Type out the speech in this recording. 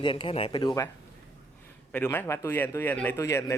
เย็นแค่ไหนไปดูไหม ไปดูไหมว่าตู้เย็นในตู้เย็นใน